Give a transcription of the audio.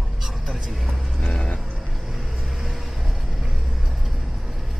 바로 떨어지네요. 네.